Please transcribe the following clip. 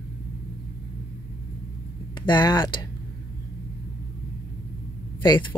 That faithful.